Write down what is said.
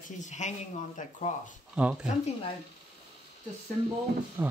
He's hanging on that cross. Oh, okay. Something like the symbol.